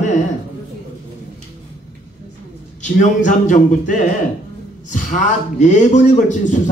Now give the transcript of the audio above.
김영삼 정부 때 4번에 걸친 수사.